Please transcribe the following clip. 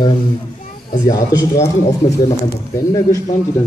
Asiatische Drachen. Oftmals werden auch einfach Bänder gespannt, die dann